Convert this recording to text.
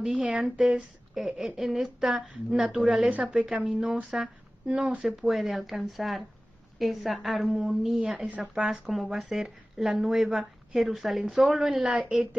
Dije antes, en esta naturaleza pecaminosa no se puede alcanzar esa armonía, esa paz como va a ser la nueva Jerusalén. Solo en la